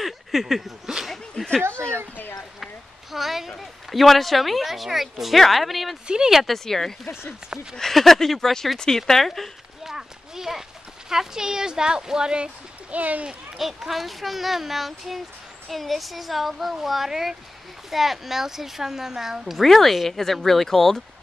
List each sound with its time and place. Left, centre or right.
0.0 s a sound: centre
1.3 s speech: centre
1.6 s a sound: right
2.6 s speech: centre
6.0 s speech: right
6.3 s speech: centre
9.8 s clip-clop: centre
11.1 s a woman's voice: centre
12.9 s speech: right
13.6 s a woman's voice: centre
19.6 s speech: centre